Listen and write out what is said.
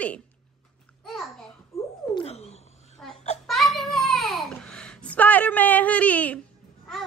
Ooh. Spider-Man! Spider-Man hoodie.